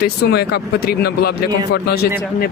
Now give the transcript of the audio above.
Суми, яка б потрібна була б для комфортного життя? Не.